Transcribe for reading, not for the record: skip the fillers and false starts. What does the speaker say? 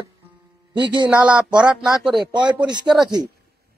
দিঘি নালা ভরাট না করে পয় পরিষ্কার রাখি।